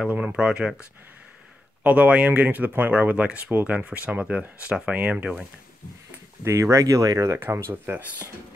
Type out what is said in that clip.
Aluminum projects. Although I am getting to the point where I would like a spool gun for some of the stuff I am doing. The regulator that comes with this.